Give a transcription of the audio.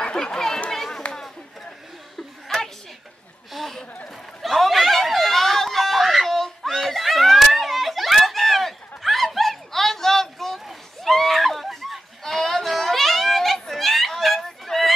Entertainment. Action. Oh my God, I love goldfish so much. I love goldfish so much. I love goldfish. I love.